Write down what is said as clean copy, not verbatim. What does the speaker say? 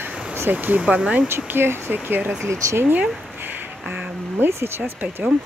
Всякие бананчики, всякие развлечения. А мы сейчас пойдем.